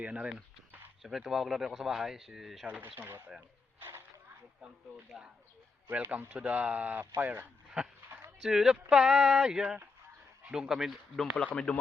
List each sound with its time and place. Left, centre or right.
0.0 s speech: centre
1.0 s speech: centre
2.6 s speech: right
3.8 s a sound: right
5.9 s speech: right
7.8 s speech: centre
11.3 s speech: centre